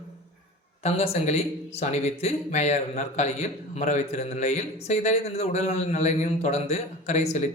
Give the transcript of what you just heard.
தங்க சங்கிலி அணிவித்து மேயர் நாற்காலியில் அமர வைத்திருந்த நிலையில், இதை தனது உடல்நல நலனையும் தொடர்ந்து அக்கறை செலுத்தி.